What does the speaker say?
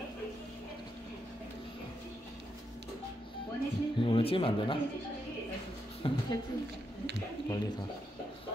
이거 오늘 찍으면 안 되나? 되지. 멀리서.